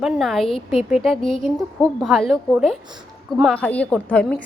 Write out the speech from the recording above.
এবার না এই পেঁপেটা দিয়ে কিন্তু খুব ভালো করে মাখা ইয়ে করতে হয়, মিক্স।